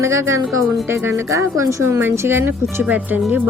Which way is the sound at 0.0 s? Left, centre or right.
Right.